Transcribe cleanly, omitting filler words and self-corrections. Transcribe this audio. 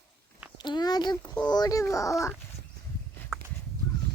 അത് കൂടി പോവാ.